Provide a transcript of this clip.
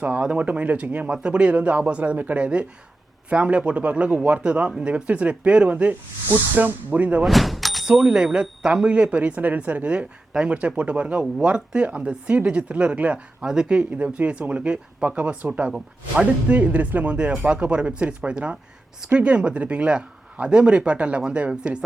So அதை மட்டும் மைண்டில் வச்சுக்கிங்க. மற்றபடி இதில் வந்து ஆபாசம் எதுவுமே கிடையாது. ஃபேமிலியாக போட்டு பார்க்கறதுக்கு ஒர்த்து தான். இந்த வெப்சீரிஸோட பேர் வந்து குற்றம் புரிந்தவன். சோனி லைவ்ல தமிழே இப்போ ரீசெண்டாக ரிலீஸாக இருக்குது. டைம் கிடச்சா போட்டு பாருங்கள், ஒர்த்து. அந்த சிடிஜி த்ரில்லர் இருக்குல்ல, அதுக்கு இந்த வெப்சீரிஸ் உங்களுக்கு பக்காவாக சூட் ஆகும். அடுத்து இந்த லிஸ்ட்டில் வந்து பார்க்க போகிற வெப்சீரிஸ் பார்த்தீங்கன்னா ஸ்குவிட் கேம் பார்த்துருப்பீங்களா, அதே மாதிரி பேட்டர்னில் வந்த வெப்சீரிஸ்.